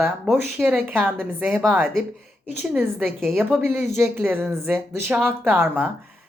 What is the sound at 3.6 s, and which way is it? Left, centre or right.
Speech, right.